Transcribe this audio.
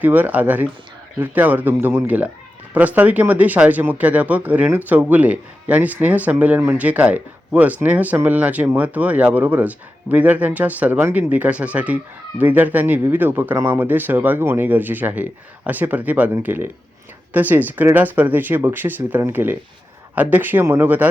वर आधारित नृत्यावर दुमदुमून गेला. प्रस्ताविकेमध्ये शाळेचे मुख्याध्यापक रेणुक चौगुले यांनी स्नेहसंमेलन म्हणजे काय व स्नेहसंमेलनाचे महत्त्व याबरोबरच विद्यार्थ्यांच्या सर्वांगीण विकासासाठी विद्यार्थ्यांनी विविध उपक्रमामध्ये सहभागी होणे गरजेचे आहे, असे प्रतिपादन केले. तसेच क्रीडा स्पर्धेचे बक्षीस वितरण केले. अध्यक्षीय मनोगतात.